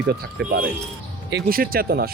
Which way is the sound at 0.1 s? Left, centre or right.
Right.